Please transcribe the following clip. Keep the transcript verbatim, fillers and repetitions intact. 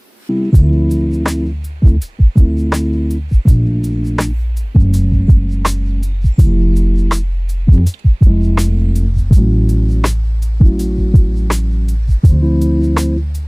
(no speech)